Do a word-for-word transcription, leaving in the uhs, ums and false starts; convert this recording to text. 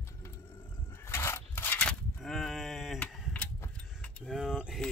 Uh, about here.